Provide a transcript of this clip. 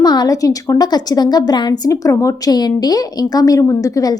ఆలోచించకుండా ఖచ్చితంగా బ్రాండ్స్ని ప్రమోట్ చేయండి. ఇంకా మీరు ముందుకు వెళ్తారు.